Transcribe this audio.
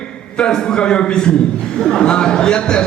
Теж слухав його пісні. А, я теж.